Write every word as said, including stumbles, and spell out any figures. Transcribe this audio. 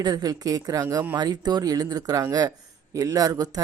சீடர்கள் கேட்குறாங்க, மரித்தோர் எழுந்திருக்கிறாங்க, எல்லாருக்கும்.